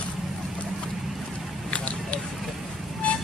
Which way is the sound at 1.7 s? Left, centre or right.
Left.